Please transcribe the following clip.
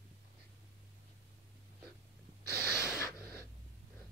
(no speech)